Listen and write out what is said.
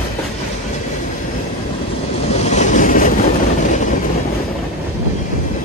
(no speech)